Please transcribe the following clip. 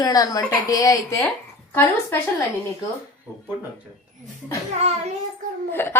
అనమాట డే అయితే. కనుమ స్పెషల్ అండి నీకు. ఇప్పుడు నాకు చెప్తా.